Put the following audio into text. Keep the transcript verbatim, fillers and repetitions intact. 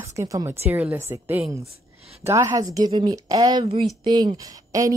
Asking for materialistic things. God has given me everything any.